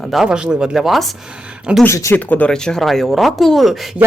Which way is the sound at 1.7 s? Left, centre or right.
Right.